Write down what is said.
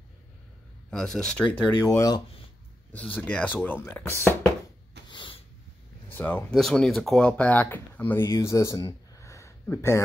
This is straight dirty oil. This is a gas oil mix. So this one needs a coil pack. I'm going to use this and maybe paint.